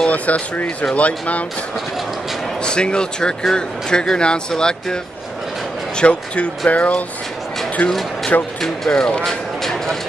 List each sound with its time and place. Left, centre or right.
0.0 s speech: left
2.6 s speech: centre
5.9 s speech: left
8.5 s speech: centre
9.6 s vehicle: centre